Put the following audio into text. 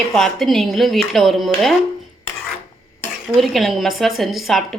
பார்த்து நீங்களும் வீட்டில் ஒரு முறை பூரிக்கிழங்கு மசாலா செஞ்சு சாப்பிட்டு.